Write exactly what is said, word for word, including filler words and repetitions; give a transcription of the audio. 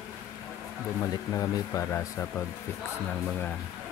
Bumalik na kami para sa pag-fix ng mga.